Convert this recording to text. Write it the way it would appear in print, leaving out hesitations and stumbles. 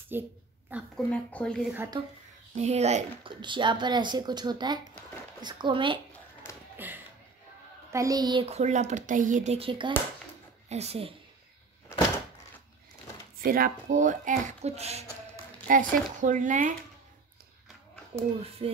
ये आपको मैं खोल के दिखाता हूँ। देखिएगा कुछ यहाँ पर ऐसे कुछ होता है, इसको मैं पहले ये खोलना पड़ता है, ये देखिएगा ऐसे। फिर आपको कुछ ऐसे खोलना है और फिर।